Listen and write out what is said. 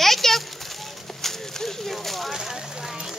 Thank you.